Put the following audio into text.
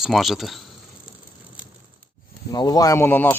Смажити. Наливаємо на нашу.